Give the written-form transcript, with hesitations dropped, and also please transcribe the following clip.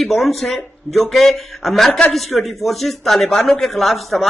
Bombs हैं जो कि अमेरिका की सिक्योरिटी फोर्सेस तालिबानों के खिलाफ इस्तेमाल।